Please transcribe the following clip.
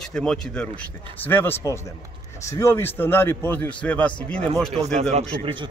Nećete moći da rušite. Sve vas poznajemo. Svi ovi stanari poznaju sve vas i vi ne možete ovde da rušite.